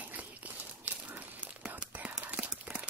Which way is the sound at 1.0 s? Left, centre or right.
Right.